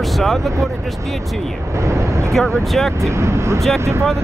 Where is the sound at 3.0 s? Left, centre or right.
Right.